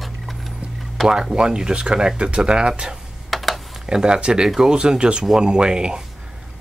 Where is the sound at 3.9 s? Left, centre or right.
Centre.